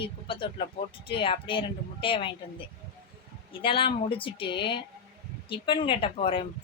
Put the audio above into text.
குப்பைத்தொட்டில் போட்டுட்டு அப்படியே 2 முட்டையை வாங்கிட்டு வந்தேன். இதெல்லாம் முடிச்சுட்டு டிஃபன் கட்ட போகிறேன்.